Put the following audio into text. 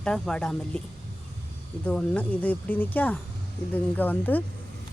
வாடாமல்லி இது ஒன்று. இது இப்படி நிற்கா, இது இங்கே வந்து.